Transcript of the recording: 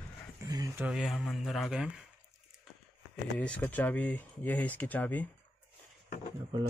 तो ये हम अंदर आ गए। ये इसका चाबी, ये है इसकी चाबी। यहाँ पर।